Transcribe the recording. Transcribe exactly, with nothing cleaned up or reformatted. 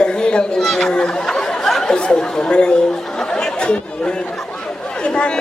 จะให้เรามินทา ไปส่งของอะไร ที่ไหนล่ะ ที่บ้าน